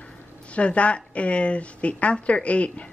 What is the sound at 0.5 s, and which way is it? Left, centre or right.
A woman's voice, left.